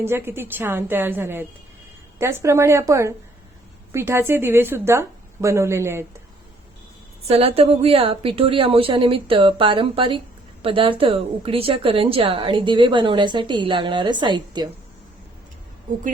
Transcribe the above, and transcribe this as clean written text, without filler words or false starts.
करंज्या किती छान तयार झाल्या आहेत. त्याचप्रमाणे आपण पिठाचे दिवे सुद्धा बनवलेले आहेत. चला तर बघूया पिठोरी अमावस्यानिमित्त पारंपरिक पदार्थ उकडीच्या करंज्या आणि दिवे बनवण्यासाठी लागणारं साहित्य. उकडी.